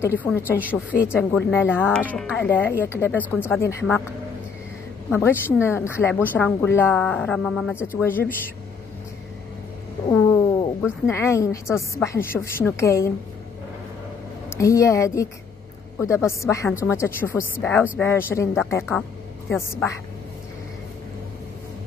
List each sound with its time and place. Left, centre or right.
0.2 s a woman's voice: centre
5.1 s a woman's voice: centre
10.0 s a sound: centre
10.8 s a woman's voice: centre
14.6 s a woman's voice: centre